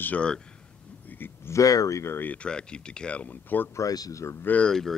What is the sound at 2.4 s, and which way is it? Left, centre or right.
Speech, centre.